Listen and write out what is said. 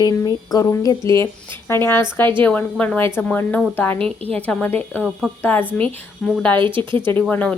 मी करून घेतली आहे. आणि आज काय जेवण बनवायचं मन नव्हतं आणि ह्याच्यामध्ये फक्त आज मी मूग डाळीची खिचडी बनवली.